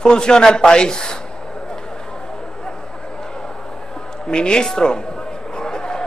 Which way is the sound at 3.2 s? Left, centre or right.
Centre.